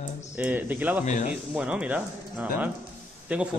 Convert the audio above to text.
¿De qué lado has cogido? Bueno, mira, nada mal. Tengo.